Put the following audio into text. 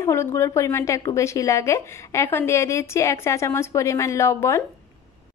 হলুদ গুঁড়োর পরিমাণটা একটু বেশি লাগে। এখন দিয়ে দিচ্ছি 1 চা চামচ পরিমাণ লবণ।